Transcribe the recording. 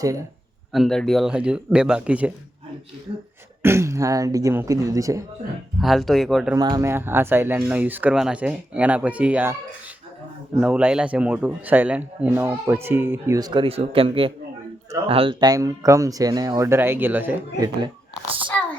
છે અંદર ડિયોલ હજુ બે બાકી છે. હા, ડીજે મૂકી દીધું છે. હાલ તો એક ઓર્ડરમાં અમે આ સાયલેન્ટનો યુઝ કરવાના છે. એના પછી આ નવું લાવેલા છે મોટું સાયલેન્ટ, એનો પછી યુઝ કરીશું, કેમ કે હાલ ટાઈમ કમ છે ને ઓર્ડર આવી ગયેલો છે એટલે.